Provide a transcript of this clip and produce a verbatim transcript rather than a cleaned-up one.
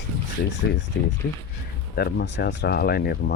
శ్రీ శ్రీ శ్రీ శ్రీ ధర్మశాస్త్ర ఆలయ నిర్మాణం.